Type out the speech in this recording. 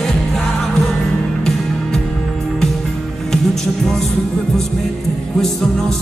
Cercavo. Non c'è posto in cui può smettere questo nostro.